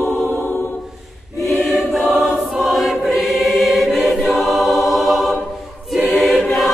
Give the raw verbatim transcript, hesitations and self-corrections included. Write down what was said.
И в дом свой приведет тебя.